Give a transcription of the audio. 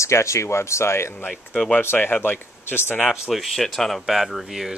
Sketchy website, and like the website had like just an absolute shit ton of bad reviews.